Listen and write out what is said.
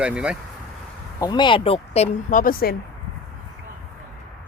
มีไหม ของแม่ดกเต็ม100%